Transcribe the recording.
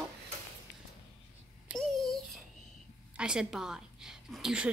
Peace. I said bye. You should.